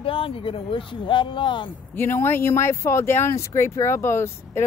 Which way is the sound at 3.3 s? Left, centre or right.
Left.